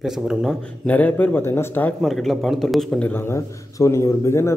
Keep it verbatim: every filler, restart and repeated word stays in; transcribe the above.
பேச போகிறோம்னா, நிறைய பேர் பார்த்தீங்கன்னா ஸ்டாக் மார்க்கெட்டில் பணத்தை லூஸ் பண்ணிடுறாங்க. ஸோ நீங்கள் ஒரு பிகினர்.